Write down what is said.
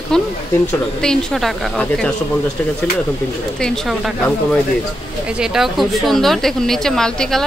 এখন 300 টাকা। 300 টাকা। আগে 450 টাকা ছিল, এখন 300 টাকা। 300 টাকা। দাম কমাই দিয়েছি। এই যে এটাও খুব সুন্দর, দেখুন নিচে মাল্টি কালার।